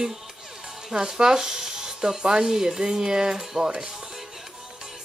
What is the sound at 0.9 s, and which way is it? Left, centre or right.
Speech, right.